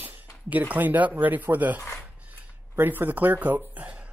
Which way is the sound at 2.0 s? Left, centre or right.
Right.